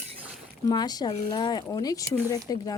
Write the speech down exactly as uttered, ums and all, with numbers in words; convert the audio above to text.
মাশাআল্লাহ, অনেক সুন্দর একটা গ্রাম।